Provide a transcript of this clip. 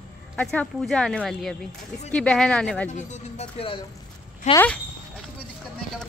अच्छा पूजा आने वाली है अभी, इसकी बहन आने वाली है। 2 दिन बाद फिर आ जाऊँ। हैं? ऐसी कोई दिक्कत नहीं, क्या।